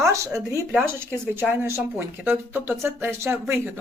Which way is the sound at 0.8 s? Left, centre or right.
Right.